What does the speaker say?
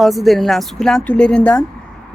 Ağzı denilen sukulent türlerinden.